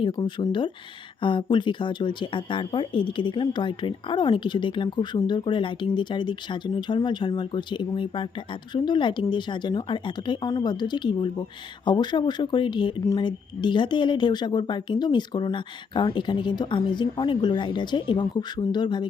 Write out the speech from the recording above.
এরকম সুন্দর কুলফি খাওয়া চলছে। আর তারপর এদিকে দেখলাম টয় ট্রেন, আরও অনেক কিছু দেখলাম। খুব সুন্দর করে লাইটিং দিয়ে চারিদিক সাজানো, ঝলমল ঝলমল করছে এবং এই পার্কটা এত সুন্দর লাইটিং দিয়ে সাজানো আর এতটাই অনবদ্য যে কী বলবো। অবশ্য অবশ্য করে মানে দীঘাতে এলে ঢেউসাগর পার্ক কিন্তু মিস করো না, কারণ এখানে কিন্তু আমেজিং অনেকগুলো রাইড আছে এবং খুব সুন্দরভাবে।